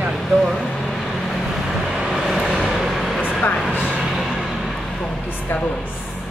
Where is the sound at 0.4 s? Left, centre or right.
Centre.